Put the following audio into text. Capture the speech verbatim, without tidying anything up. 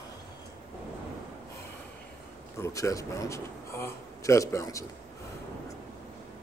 Little chest bouncing. Huh? Chest bouncing.